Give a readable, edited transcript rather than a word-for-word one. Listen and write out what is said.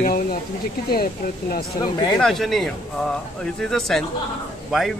तुमचे कितें प्रयत्न आसतले? मेळना अशें न्ही. It is a why.